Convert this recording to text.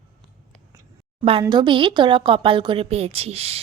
বান্ধবী, তোরা কপাল করে পেয়েছিস।